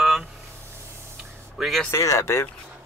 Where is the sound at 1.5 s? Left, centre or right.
Centre.